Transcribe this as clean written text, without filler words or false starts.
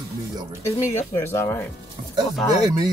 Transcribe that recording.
Mediocre. It's mediocre. It's all right. That's very mediocre.